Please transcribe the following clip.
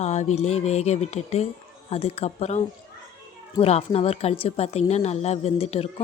ஆவிலே வேக விட்டுட்டு அதுக்கப்புறம் ஒரு 1/2 அன் ஹவர் கழித்து பார்த்திங்கன்னா நல்லா வெந்துட்டு இருக்கும்.